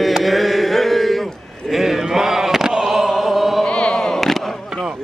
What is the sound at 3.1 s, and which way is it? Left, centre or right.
Opera, centre.